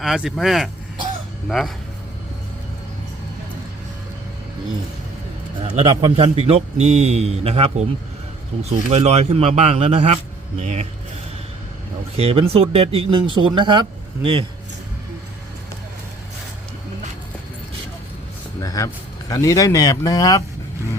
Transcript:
R15 นะ นี่ ระดับความชันปีกนกนี่นะครับผม สูงๆลอยๆขึ้นมาบ้างแล้วนะครับนี่ โอเคเป็นสูตรเด็ดอีกหนึ่งสูตรนะครับ นี่ นะครับคันนี้ได้แหนบนะครับ